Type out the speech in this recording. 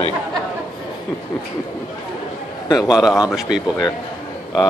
Me. A lot of Amish people here.